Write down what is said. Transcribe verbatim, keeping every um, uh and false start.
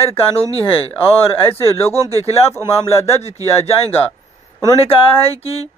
कानूनी है और ऐसे लोगों के खिलाफ मामला दर्ज किया जाएगा। उन्होंने कहा है कि।